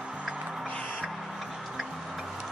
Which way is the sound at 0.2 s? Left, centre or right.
Centre.